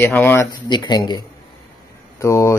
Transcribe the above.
हम आज दिखाएंगे। तो।